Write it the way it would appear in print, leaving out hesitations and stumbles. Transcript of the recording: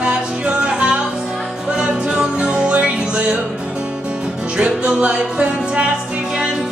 Past your house, but I don't know where you live. Trip the light, fantastic and